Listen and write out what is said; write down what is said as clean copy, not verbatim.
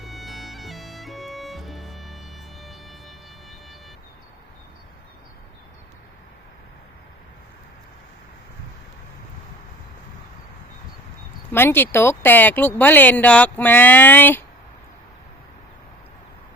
มันจิตกแตกลูกบ่เล่นดอกไม้